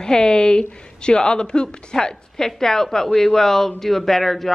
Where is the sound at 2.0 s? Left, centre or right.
Centre.